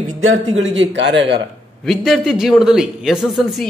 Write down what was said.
ವಿದ್ಯಾರ್ಥಿಗಳಿಗೆ ಕಾರ್ಯಾಗಾರ. ವಿದ್ಯಾರ್ಥಿ ಜೀವನದಲ್ಲಿ ಎಸ್ಎಸ್ಎಲ್ಸಿ.